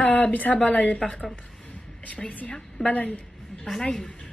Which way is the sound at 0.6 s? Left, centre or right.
Left.